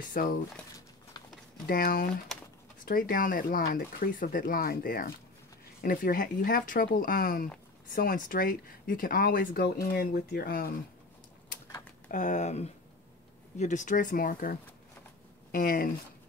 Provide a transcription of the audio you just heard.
Sewed down, straight down that line, the crease of that line there. And if you have trouble sewing straight, you can always go in with your distress marker and